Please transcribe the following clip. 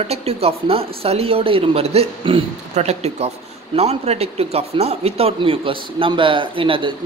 Protective காஃப்னா சளியோடு இரும்புறது protective cough. நான் protective காஃப்னா without mucus, நம்ம என்னது?